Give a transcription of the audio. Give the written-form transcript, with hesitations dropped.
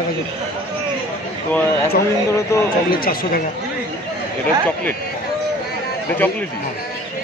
তো এতদিন ধরে তো চকলেট 400 টাকা। এটা চকলেট, এটা চকলেটই।